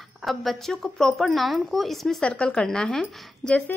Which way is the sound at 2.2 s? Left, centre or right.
Centre.